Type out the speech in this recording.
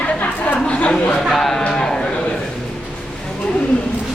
บ๊ายบาย